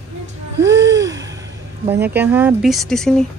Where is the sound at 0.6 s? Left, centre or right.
Right.